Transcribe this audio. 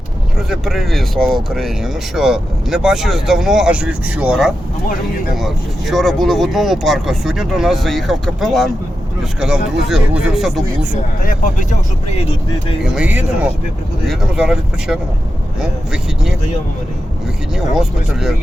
Друзі, привіт, слава Україні. Ну що, не бачив давно, аж від вчора. А може мені От. Вчора були в одному парку, а сьогодні до нас заїхав капелан і сказав: друзі, грузимося до бусу. Та я пообіцяв, що приїду. І ми їдемо. Їдемо, зараз відпочинемо. Ну, вихідні, Знайомо Марії. вихідні в госпіталі.